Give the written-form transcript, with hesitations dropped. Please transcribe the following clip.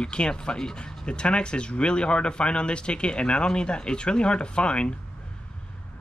You can't find the 10X is really hard to find on this ticket, and not only that, it's really hard to find.